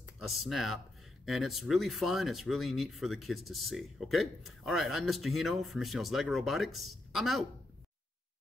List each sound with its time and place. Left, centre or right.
0.3 s speech: centre